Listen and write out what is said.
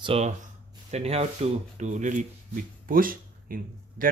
So then you have to do a little bit push in that.